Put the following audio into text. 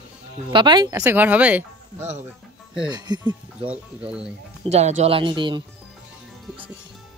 পাপাই আজকে ঘর হবে? হ্যাঁ হবে। জল নেই, যারা জল আনি দিই আমি।